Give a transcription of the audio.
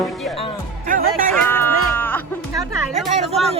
เขาถ่ายรูป